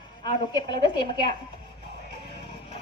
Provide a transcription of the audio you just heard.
เอาหนูเก็บไปแล้วด้วยสิเมื่อกี้